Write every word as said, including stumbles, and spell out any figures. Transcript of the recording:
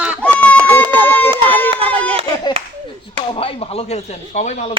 সবাই ভালো খেলছেন, সবাই ভালো।